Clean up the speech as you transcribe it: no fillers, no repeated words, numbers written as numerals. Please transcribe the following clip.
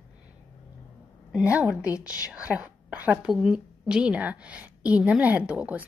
Ne ordíts, Hrapugina, így nem lehet dolgozni.